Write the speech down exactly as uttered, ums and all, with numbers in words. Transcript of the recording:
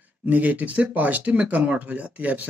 Negative से positive में convert हो जाती है।